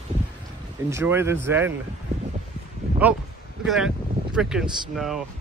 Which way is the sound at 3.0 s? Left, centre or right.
Centre.